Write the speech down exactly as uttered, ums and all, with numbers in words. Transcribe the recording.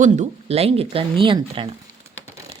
ಒಂದು, ಲೈಂಗಿಕ ನಿಯಂತ್ರಣ.